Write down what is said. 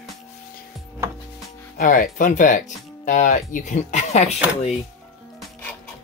Alright, fun fact. You can actually